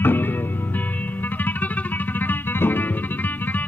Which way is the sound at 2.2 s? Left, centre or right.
Left.